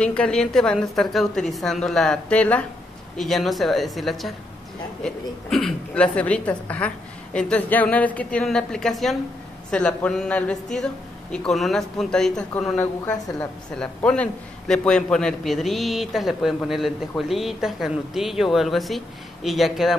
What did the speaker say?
En caliente van a estar cauterizando la tela y ya no se va a deshilachar. Las hebritas, ajá. Entonces ya una vez que tienen la aplicación, se la ponen al vestido y con unas puntaditas con una aguja se la ponen. Le pueden poner piedritas, le pueden poner lentejuelitas, canutillo o algo así, y ya queda.